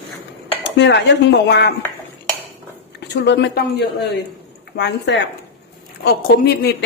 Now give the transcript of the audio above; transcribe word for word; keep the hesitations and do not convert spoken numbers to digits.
นี่แหละย่าถึงบอกว่า ชูรสไม่ต้องเยอะเลย หวานแซ่บ ออกขมนิดๆ